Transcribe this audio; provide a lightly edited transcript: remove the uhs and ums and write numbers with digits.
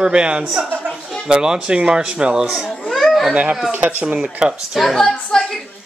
Bands. They're launching marshmallows, and they have to catch them in the cups to win. Looks like a